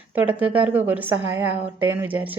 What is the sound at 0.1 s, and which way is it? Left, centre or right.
A woman's voice, centre.